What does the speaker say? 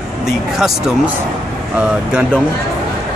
The Customs Gundam.